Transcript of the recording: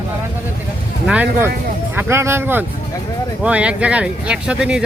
নারায়ণগঞ্জ। আপনারা নারায়ণগঞ্জ? ও, এক জায়গায় একসাথে নিয়ে।